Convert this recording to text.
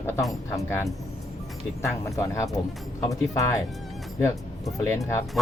ก็ต้องทำการ ติดตั้งมันก่อนนะครับผม เข้ามาที่ไฟล์เลือก Preference ครับ